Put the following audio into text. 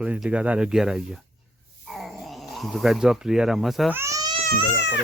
એટલે તારે ઘેર આવી ગયા. તો ગાઈસ, જો પ્રિયા રમે છે.